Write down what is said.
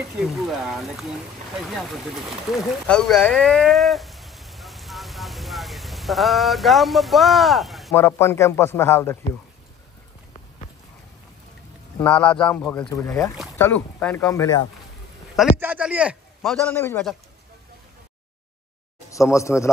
लेकिन हौआ ए गाम में बा। हमर अपन कैंपस में हाल देखियो, नाला जाम भऽ गेल छै बुझाइया। चलू पानि कम भेलै आब। ललित चा चलिए, मौजा नहीं भेजबै चल। समस्त मिथिला।